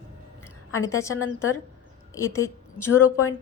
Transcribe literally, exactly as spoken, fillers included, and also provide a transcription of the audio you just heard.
आणि त्याच्यानंतर इथे झिरो पॉईंट.